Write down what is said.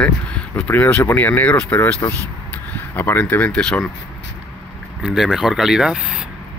Los primeros se ponían negros, pero estos aparentemente son de mejor calidad.